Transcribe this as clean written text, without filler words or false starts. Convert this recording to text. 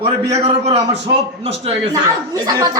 পরে বিয়ে করার পর আমার সব নষ্ট হয়ে গেছে। না, এই যে।